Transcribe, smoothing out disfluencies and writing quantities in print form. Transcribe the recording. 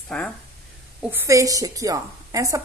Tá? O feixe aqui, ó. Essa